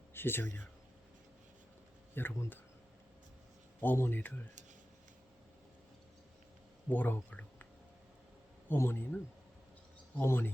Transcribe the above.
시청자 여러분들, 어머니를 뭐라고 불러? 어머니는 어머니.